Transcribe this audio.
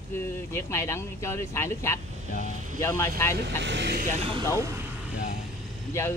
Việc này đặng cho xài nước sạch. Giờ mà xài nước sạch giờ nó không đủ. Giờ.